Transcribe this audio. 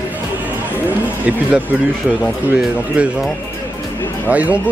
Et puis de la peluche dans tous les genres. Alors ils ont beau